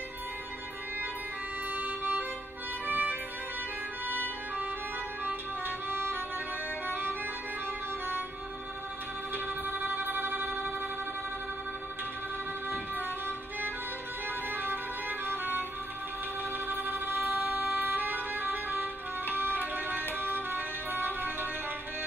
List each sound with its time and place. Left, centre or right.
1.8 s music: right
5.9 s music: right
6.9 s organ: right
9.3 s music: right
12.6 s music: right
14.5 s music: right